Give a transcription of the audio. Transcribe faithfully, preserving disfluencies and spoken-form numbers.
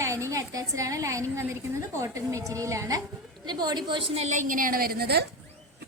Lining attached ആണ്. Lining വന്നിരിക്കുന്നത് cotton material ആണ്. ഇതിന്റെ ബോഡി പോർഷൻ എല്ലാം ഇങ്ങനെയാണ് വരുന്നത്.